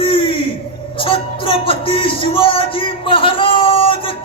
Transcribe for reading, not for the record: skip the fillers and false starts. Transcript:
Chhatrapati Shivaji Maharaj.